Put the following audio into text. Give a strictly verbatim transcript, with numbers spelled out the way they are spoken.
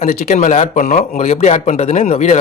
அந்த சிக்கன் மேலே ஆட் பண்ணோம். உங்களுக்கு எப்படி ஆட் பண்ணுறதுன்னு இந்த வீடியோ.